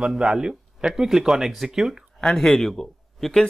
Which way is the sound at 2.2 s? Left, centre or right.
Centre.